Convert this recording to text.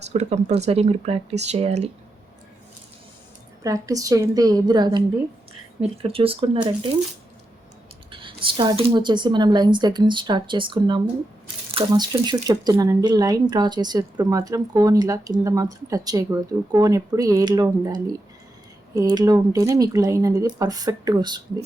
కూడా కంపల్సరీ మీరు ప్రాక్టీస్ చేయాలి. ప్రాక్టీస్ చేయండి ఏది రాదండి. మీరు ఇక్కడ చూసుకున్నారంటే స్టార్టింగ్ వచ్చేసి మనం లైన్స్ దగ్గర నుంచి స్టార్ట్ చేసుకున్నాము. Must and should చెప్తున్నానండి, లైన్ డ్రా చేసేటప్పుడు మాత్రం కోన్ ఇలా కింద మాత్రం టచ్ చేయకూడదు. కోన్ ఎప్పుడు ఎయిర్లో ఉండాలి. ఎయిర్లో ఉంటేనే మీకు లైన్ అనేది పర్ఫెక్ట్గా వస్తుంది.